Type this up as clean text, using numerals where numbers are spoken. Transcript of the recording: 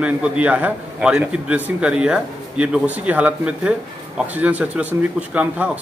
इनको दिया है और इनकी ड्रेसिंग करी है। ये बेहोशी की हालत में थे, ऑक्सीजन सेचुरेशन भी कुछ कम था।